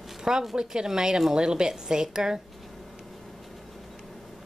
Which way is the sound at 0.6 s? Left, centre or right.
Right.